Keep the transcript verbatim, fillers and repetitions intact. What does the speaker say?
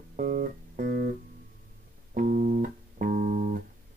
(no speech)